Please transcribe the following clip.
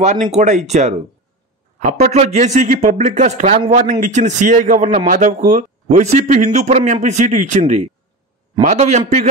Warning కూడా ఇచ్చారు. అప్పట్లో జేసీకి పబ్లిక్ గా స్ట్రాంగ్ వార్నింగ్ ఇచ్చిన సీఐగా ఉన్న మాధవ్కు YCP Hindupuram MP seat ఇచ్చింది. మాధవ్ ఎంపీగా